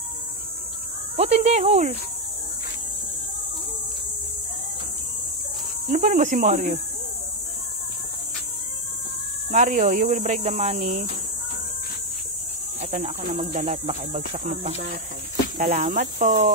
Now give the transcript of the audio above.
Put in the hole. Ano ba naman si Mario? Mario, you will break the money. Ito na ako na magdala at baka ibagsak mo pa. Salamat po.